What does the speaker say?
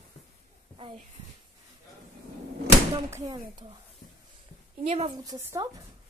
Ej. Zamkniemy to. I nie ma WC stop?